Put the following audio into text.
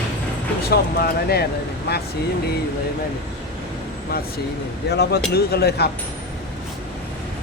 เพิ่งซ่อมมาแน่ๆเลยนี่มาร์กสียังดีอยู่เลยแม่นี่ มาร์กสีนี่เดี๋ยวเรามาลื้อกันเลยครับ